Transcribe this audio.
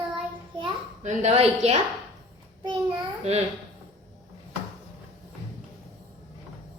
എന്താ വായിക്ക? പിന്നെ.